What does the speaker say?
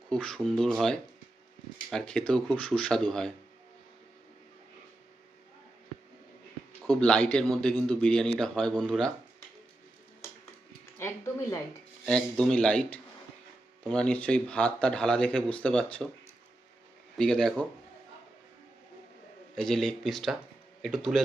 খুব সুন্দর হয় আর খেতেও খুব সুস্বাদু হয়। খুব লাইটের মধ্যে কিন্তু বিরিয়ানিটা হয় বন্ধুরা, একদমই লাইট, একদমই লাইট। তোমরা নিশ্চয়ই ভাতটা ঢালা দেখে বুঝতে পারছো। এদিকে দেখো, এই যে লেগ পিসটা একটু তুলে।